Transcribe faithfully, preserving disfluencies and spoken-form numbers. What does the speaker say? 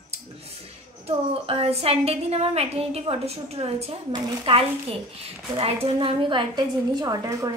তো সানডে দিন আমার ম্যাটারনিটি ফটোশ্যুট রয়েছে, মানে কালকে। তো তাই জন্য আমি কয়েকটা জিনিস অর্ডার করে।